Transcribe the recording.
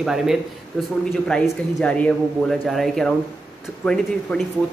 बारे में। तो इस फ़ोन की जो प्राइस कही जा रही है वो बोला जा रहा है कि अराउंड 23-24।